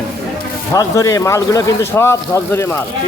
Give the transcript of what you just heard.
ঝরঝরে মালগুলো কিন্তু সব ঝরঝরে মাল।